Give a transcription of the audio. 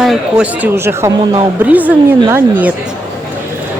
І кості вже хамона обрізані на нет.